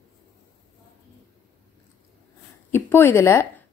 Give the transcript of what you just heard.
இப்போ இதில்